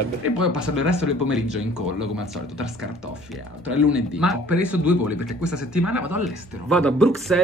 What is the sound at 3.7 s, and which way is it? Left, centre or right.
Speech, centre.